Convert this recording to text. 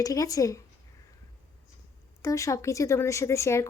ঠিক আছে? তো সব কিছু তোমাদের সাথে শেয়ার।